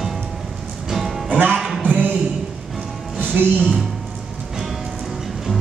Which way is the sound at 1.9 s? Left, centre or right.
Right.